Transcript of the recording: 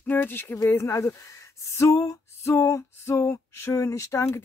Nötig gewesen. Also so, so, so schön. Ich danke